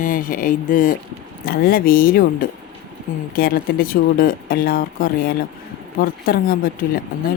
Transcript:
ഇത് നല്ല വെയിലുമുണ്ട്. കേരളത്തിന്റെ ചൂട് എല്ലാവർക്കും അറിയാലോ, പുറത്തിറങ്ങാൻ പറ്റില്ല. എന്നാൽ.